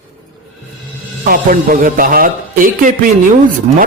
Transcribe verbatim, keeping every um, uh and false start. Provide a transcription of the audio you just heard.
आपण बघत आहात एकेपी न्यूज.